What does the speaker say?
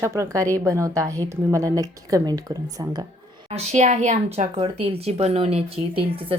प्रकारे बनवता आहे तुम्ही मला नक्की कमेंट करून सांगा. अशी आहे आमच्याकडं तेलची बनवण्याची. तेलचीचा.